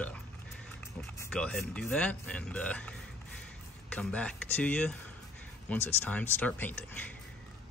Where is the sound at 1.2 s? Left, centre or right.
Centre.